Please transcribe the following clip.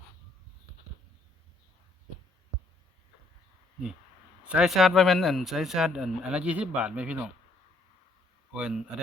นี่ สายชาร์จว่าแม่นอันสายชาร์จอันละ 20 บาทไหมพี่น้อง เพิ่นอะแด